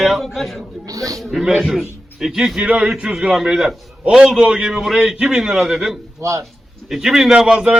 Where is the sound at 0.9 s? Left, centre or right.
Right.